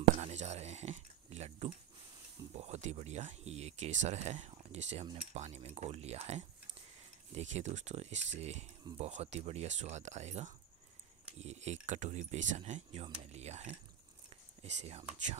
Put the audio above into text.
बनाने जा रहे हैं लड्डू। बहुत ही बढ़िया ये केसर है जिसे हमने पानी में घोल लिया है। देखिए दोस्तों, इससे बहुत ही बढ़िया स्वाद आएगा। ये एक कटोरी बेसन है जो हमने लिया है। इसे हम छान।